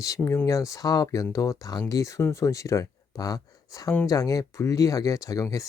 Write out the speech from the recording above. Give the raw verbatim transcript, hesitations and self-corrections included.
십육 년 사업연도 당기 순손실을 봐 상장에 불리하게 작용했습니다.